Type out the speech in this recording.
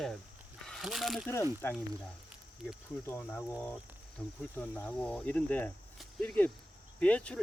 많이 나는 그런 땅입니다. 이게 풀도 나고 덩쿨도 나고 이런데 이렇게 배추를.